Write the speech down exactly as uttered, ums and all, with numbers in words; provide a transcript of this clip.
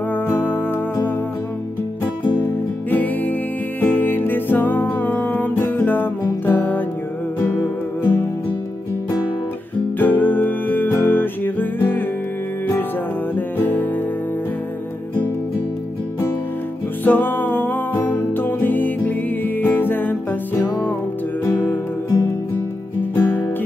Il descend de la montagne de Jérusalem. Nous sommes ton Église impatiente.